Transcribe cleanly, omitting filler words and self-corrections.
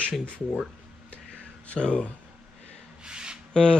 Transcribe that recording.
For it. So,